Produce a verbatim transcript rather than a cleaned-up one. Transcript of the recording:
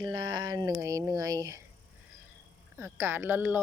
ลาเหนื่อยเหนื่อย อากาศร้อน